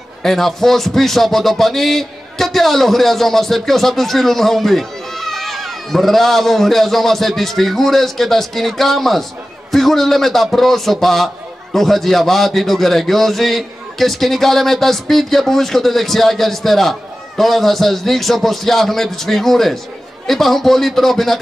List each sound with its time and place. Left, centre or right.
0.2 s speech: centre